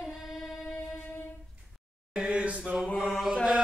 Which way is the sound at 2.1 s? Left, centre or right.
Right.